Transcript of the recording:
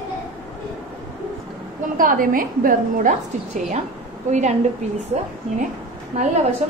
നമുക്ക് ആദ്യമേ ബെർമുഡ സ്റ്റിച്ച് ചെയ്യാം. അപ്പോൾ ഈ രണ്ട് പീസ് ഇങ്ങനെ നല്ല വശം